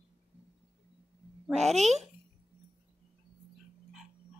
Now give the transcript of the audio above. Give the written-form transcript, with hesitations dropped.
Ready?